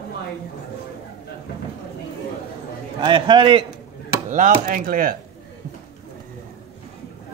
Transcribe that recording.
I heard it loud and clear.